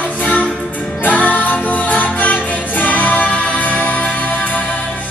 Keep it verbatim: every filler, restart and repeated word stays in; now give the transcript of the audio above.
Lagu.